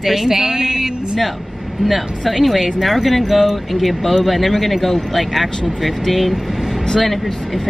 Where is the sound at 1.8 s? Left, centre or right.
Centre.